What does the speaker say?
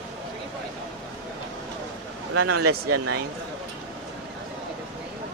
Wala nang less yan, 9.